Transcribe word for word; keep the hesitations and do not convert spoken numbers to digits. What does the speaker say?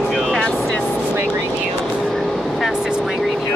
Fastest wig review. Fastest wig review.